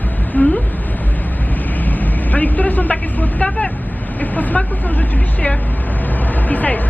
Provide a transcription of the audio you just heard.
A niektóre są takie słodkawe i w posmaku są rzeczywiście jak pisajskie.